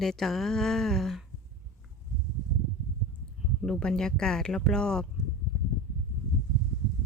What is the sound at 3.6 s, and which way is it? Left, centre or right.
Speech, centre.